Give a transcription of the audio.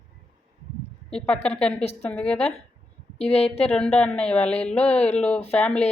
ఈ పక్కన కనిపిస్తుంది కదా, ఇదైతే రెండో అన్నయ్య వాళ్ళ ఇల్లు. వీళ్ళు ఫ్యామిలీ.